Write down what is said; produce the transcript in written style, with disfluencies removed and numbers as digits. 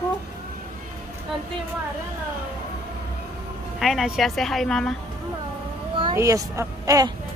Nanti marah. Hai Nasya, say hi Mama. Yes.